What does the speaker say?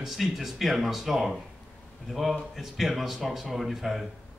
Ett slitet spelmanslag. Det var ett spelmanslag som var ungefär.